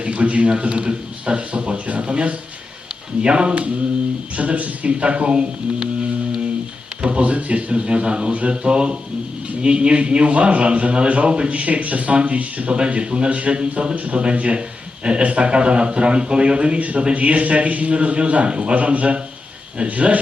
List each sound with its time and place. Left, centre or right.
0.0 s speech: right
7.0 s speech: right